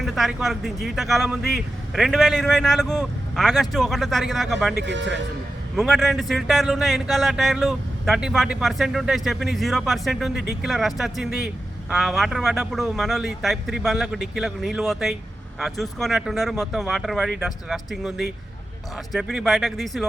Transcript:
తారీఖు వరకు దీని జీవితకాలం ఉంది. 2024 ఆగస్టు 1వ తారీఖు దాకా బండికి ఇన్సూరెన్స్ ఉంది. ముంగట రెండు సిల్ టైర్లు ఉన్నాయి. వెనకాల టైర్లు 30-40% ఉంటాయి. స్టెప్ని 0% ఉంది. డిక్కీలో రస్ట్ వచ్చింది. ఆ వాటర్ పడ్డప్పుడు మనోళ్ళు ఈ టైప్ 3 బండ్లకు డిక్కీలకు నీళ్లు పోతాయి. చూసుకున్నట్టున్నారు. మొత్తం వాటర్ పడి రస్టింగ్ ఉంది. స్టెప్ని బయటకు తీసి.